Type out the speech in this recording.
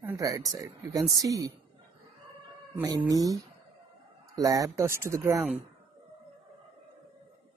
And right side. You can see my knee lap touch to the ground.